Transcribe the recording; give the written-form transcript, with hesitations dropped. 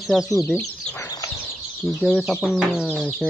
अशी होते की ज्यावेळेस आपण.